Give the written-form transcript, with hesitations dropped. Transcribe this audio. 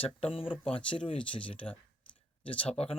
Chapter নম্বর 5-এ রয়েছে যেটা, যে ছাপাখানা।